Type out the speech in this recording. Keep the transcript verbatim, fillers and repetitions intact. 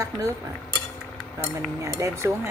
Tắt nước rồi, rồi mình đem xuống ha.